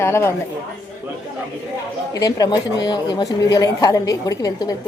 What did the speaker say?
చాలా బాగుంది. ఇదేం ప్రమోషన్ ఎమోషన్ వీడియోలు ఏం కాదండి. గుడికి వెళ్తూ వెళ్తూ.